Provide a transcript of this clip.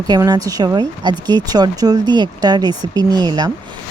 কেমন আছে সবাই? আজকে চটজলদি একটা রেসিপি নিয়ে এলাম।